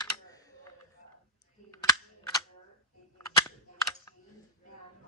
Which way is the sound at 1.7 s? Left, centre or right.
Centre.